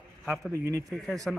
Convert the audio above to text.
After the unification